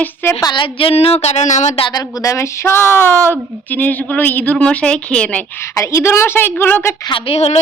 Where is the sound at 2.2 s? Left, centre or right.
Left; by 5.4 s centre.